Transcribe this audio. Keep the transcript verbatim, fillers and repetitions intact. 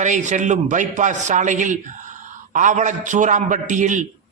வரை செல்லும் பைபாஸ் சாலையில் ஆவலச்சூராம்பட்டியில்.